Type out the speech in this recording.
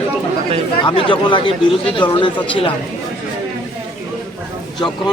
আমি যখন আগে বিরোধী দলনেতা ছিলাম, যখন।